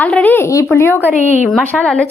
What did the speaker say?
Already ఈ పులిహోగరి మసాలాలు.